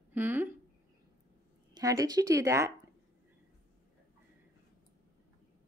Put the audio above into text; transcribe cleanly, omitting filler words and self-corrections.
Hmm? How did you do that?